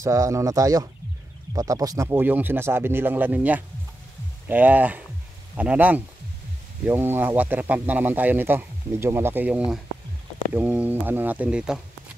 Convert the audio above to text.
Sa ano na tayo, patapos na po yung sinasabi nilang La Nina. Kaya ano lang, yung water pump na naman tayo nito. Medyo malaki yung ano natin dito.